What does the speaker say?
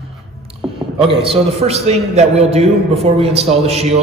Okay, so the first thing that we'll do before we install the shield